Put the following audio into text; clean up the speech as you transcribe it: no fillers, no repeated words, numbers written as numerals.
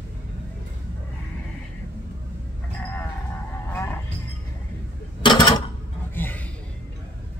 Oke.